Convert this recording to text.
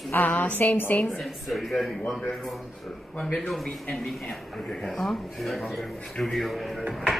Ah, same, same. Same. So you guys need one bedroom? So One bedroom and we have. Okay, can I see that one bedroom? Studio, one bedroom.